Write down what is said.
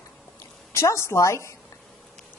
Just like